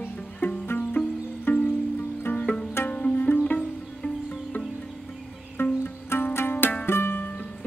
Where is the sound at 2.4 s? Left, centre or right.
Centre.